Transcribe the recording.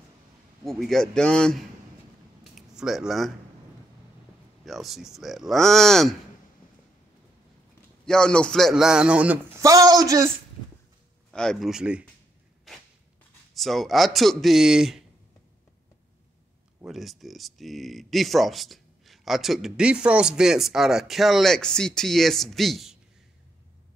What we got done, flat line. Y'all see flat line. Y'all know flat line on the Folgers. All right, Bruce Lee. So I took the, what is this? The defrost. I took the defrost vents out of Cadillac CTS-V.